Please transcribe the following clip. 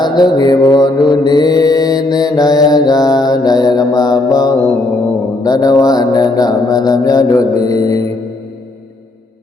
Sukhī bhavantu te. သင်ဒါယကာ ဒါယကာမအပေါင်း သတ္တဝါအနန္တမှန်သမျှတို့သည်